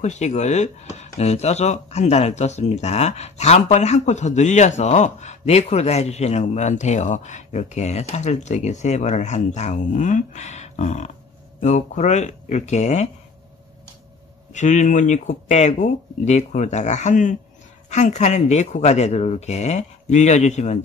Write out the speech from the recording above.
코씩을 떠서 한 단을 떴습니다. 다음번에 한 코 더 늘려서 네 코로 다 해주시면 돼요. 이렇게 사슬뜨기 세 번을 한 다음 요 코를 이렇게 줄무늬 코 빼고 네 코로다가 한 칸에 네 코가 되도록 이렇게 늘려주시면.